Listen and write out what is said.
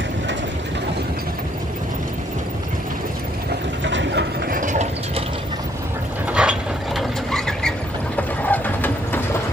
(no speech)